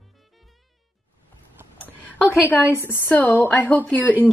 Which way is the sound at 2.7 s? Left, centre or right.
Left.